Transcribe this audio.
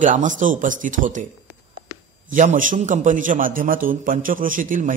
ग्रामस्थ उपस्थित होते. या मशरूम कंपनीच्या माध्यमातून पंचक्रोशीतील.